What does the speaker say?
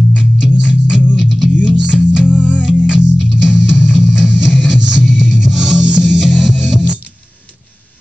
Doesn't know the real surprise. Here she comes again.